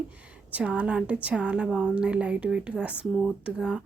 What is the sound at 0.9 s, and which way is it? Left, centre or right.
Speech, right.